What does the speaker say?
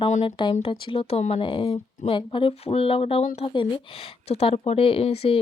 লকডাউনের টাইমটা ছিল তো, মানে একবারে ফুল লকডাউন থাকেনি। তো তারপরে সে।